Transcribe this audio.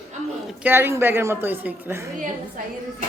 Carrying ব্যাগের মতো হয়েছে।